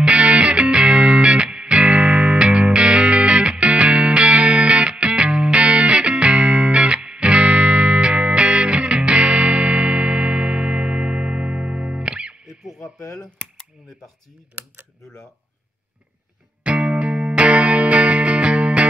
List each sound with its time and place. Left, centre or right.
0.0 s music: right
14.6 s computer keyboard: right
16.6 s music: right